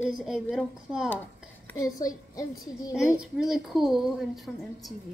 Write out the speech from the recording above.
Is a little clock. And it's like MTV. And it's really cool, and it's from MTV.